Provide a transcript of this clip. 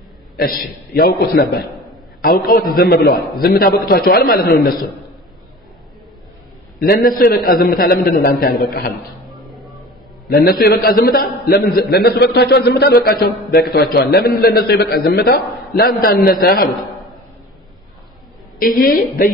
እሺ ያውቁት ነበር፣ አውቀውት ዝም ብለዋል። ዝምታ በቅቷቸዋል ማለት ነው። ለነሱ የበቃ ዝምታ ለምንድን ነው ለአንተ ያልበቃህ አሉት። ለነሱ የበቃ ዝምታ ለምን ለነሱ በቅቷቸዋል? ዝምታ አልበቃቸውም? በቅቷቸዋል። ለምን ለነሱ የበቃ ዝምታ ለአንተ አነሰ አሉት። ይሄ።